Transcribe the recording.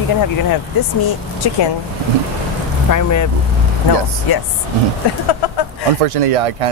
You're gonna have this meat, chicken, prime rib. No. Yes. Yes. Unfortunately, yeah, I can't.